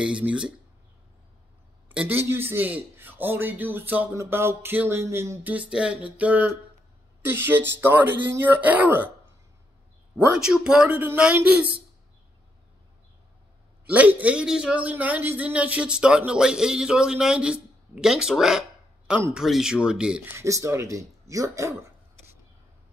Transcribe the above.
Music. And then you said all they do is talking about killing and this, that, and the third. The shit started in your era. Weren't you part of the 90s? Late 80s, early 90s? Didn't that shit start in the late 80s, early 90s? Gangster rap? I'm pretty sure it did. It started in your era.